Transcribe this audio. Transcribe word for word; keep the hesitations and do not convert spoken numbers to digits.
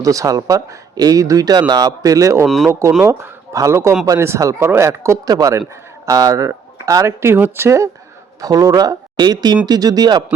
Sulphur. এই দুইটা না পেলে অন্য কোনো ভালো কোম্পানির সালফারও অ্যাড করতে পারেন। আর আরেকটি হচ্ছে ফ্লোরা। এই তিনটি যদি আপনার।